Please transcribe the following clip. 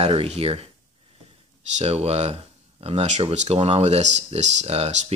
Battery here. So I'm not sure what's going on with this speaker.